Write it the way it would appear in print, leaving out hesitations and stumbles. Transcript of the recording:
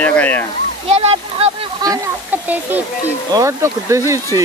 Ya kaya. Ya lah, anak gede siji. Oh, tuh gede siji.